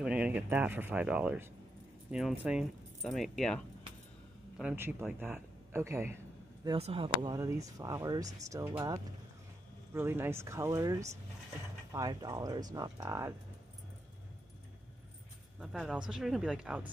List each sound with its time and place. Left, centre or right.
0.0 s speech: centre
6.6 s speech: right
15.6 s speech: centre